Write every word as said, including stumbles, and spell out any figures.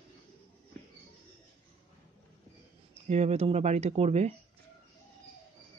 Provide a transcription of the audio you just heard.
এভাবে তোমরা বাড়িতে করবে।